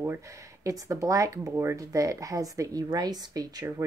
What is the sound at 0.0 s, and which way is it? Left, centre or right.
Speech, right.